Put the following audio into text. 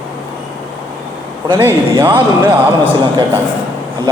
உடனே இது யாருன்னு ஆதம் அலைஹிஸ்ஸலாம் கேட்டாங்க.